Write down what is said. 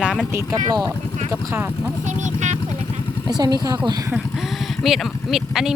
ลามันติดกับล้อติดกับคากเนาะ ไม่ใช่มีค่าคนนะคะ ไม่ใช่มีค่าคน มีดอันนี้